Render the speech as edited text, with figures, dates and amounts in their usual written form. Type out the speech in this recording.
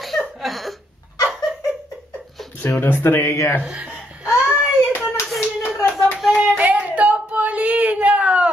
Sei una strega. ¡Ay, esta noche viene el ratón Pérez! ¡El Topolino!